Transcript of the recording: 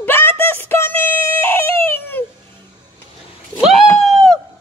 Bat is coming! Woo!